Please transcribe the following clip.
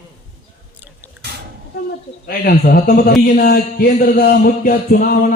19. Right answer, 19. ಈಗಿನ ಕೇಂದ್ರದ ಮುಖ್ಯ ಚುನಾವಣಾ.